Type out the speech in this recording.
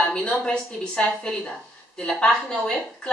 Mi nombre es Tibisay Felida, de la página web.